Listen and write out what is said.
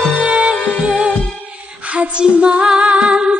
하지만.